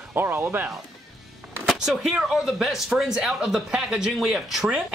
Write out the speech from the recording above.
are all about. So here are the best friends out of the packaging. We have Trent.